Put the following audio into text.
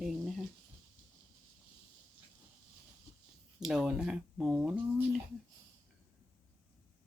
เองนะคะ โดนนะคะ หมูน้อยนะคะ